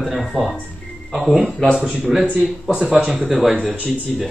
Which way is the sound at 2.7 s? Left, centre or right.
Right.